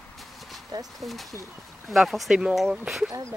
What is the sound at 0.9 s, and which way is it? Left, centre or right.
Speech, centre.